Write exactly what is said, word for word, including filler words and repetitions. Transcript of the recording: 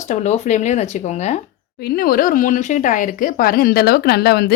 Stove low ஃப்ளேம்லேயே வந்து வச்சுக்கோங்க. இன்னும் ஒரு ஒரு மூணு நிமிஷம் கிட்ட ஆயிருக்கு. பாருங்கள், இந்த அளவுக்கு நல்லா வந்து.